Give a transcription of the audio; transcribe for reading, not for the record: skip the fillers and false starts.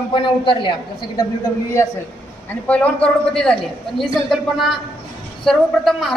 कंपन्या उतरल्या, जसं की WWE असेल, आणि पैलवान करोडपती झाले. पण ही संकल्पना सर्वप्रथम.